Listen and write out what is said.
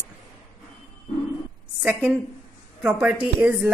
Second property is